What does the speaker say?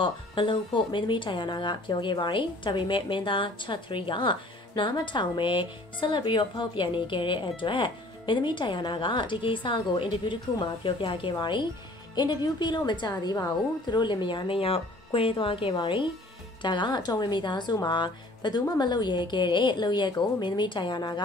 မလုပ်ဖို့မင်းသမီးဒိုင်ယာနာကပြောခဲ့ပါတယ်။ဒါပေမဲ့မင်းသားချက်3ကနားမထောင်ပဲဆက်လက်ပြီးတော့ဖောက်ပြန်နေခဲ့တဲ့အတွက်မင်းသမီးဒိုင်ယာနာကဒီကိစ္စကိုအင်တာဗျူးတစ်ခုမှာပြောပြခဲ့ပါတယ်။အင်တာဗျူးပြီးလို့မကြသေးပါဘူး။သူတို့လင်မယားနှစ်ယောက်ကွဲသွားခဲ့ပါတယ်။ဒါကတော်ဝင်မိသားစုမှာဘယ်သူမှမလုပ်ရဲခဲ့တဲ့လုပ်ရက်ကိုမင်းသမီးဒိုင်ယာနာက